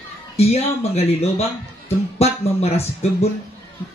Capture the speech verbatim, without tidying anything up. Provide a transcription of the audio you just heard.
Ia menggali lubang tempat memeras kebun.